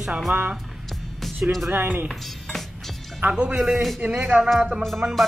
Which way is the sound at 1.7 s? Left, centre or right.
Right.